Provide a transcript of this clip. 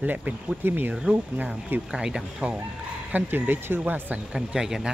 และเป็นผู้ที่มีรูปงามผิวกายดั่งทอง ท่านจึงได้ชื่อว่าสันกัญจายนะ